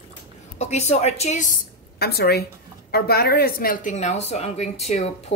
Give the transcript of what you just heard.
Okay, so our cheese, I'm sorry, our butter is melting now, so I'm going to